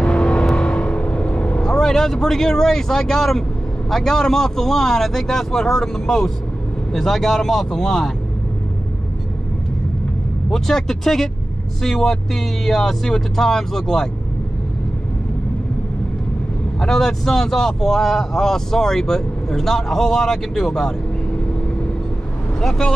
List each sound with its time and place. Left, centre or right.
0.0 s vehicle: centre
3.9 s speech: centre
10.5 s speech: centre
16.8 s speech: centre
22.6 s speech: centre